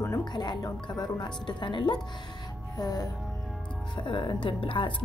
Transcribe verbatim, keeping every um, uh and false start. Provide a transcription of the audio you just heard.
ሁሉንም ከላይ ያለውን cover ኡን አጽድተንለት እንትን።